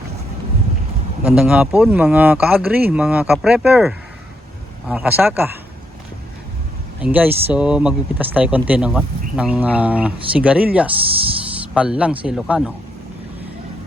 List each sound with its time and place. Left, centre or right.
1.2 s speech: centre
7.0 s speech: centre